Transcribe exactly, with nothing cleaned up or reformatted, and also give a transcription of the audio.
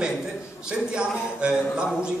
Sentiamo eh, la musica.